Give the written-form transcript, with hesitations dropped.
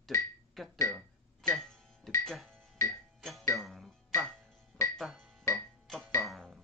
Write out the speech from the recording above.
2, 4, 4, 2, 4, 2, 4, 1, pa, pa, pa, pa, pa, pa.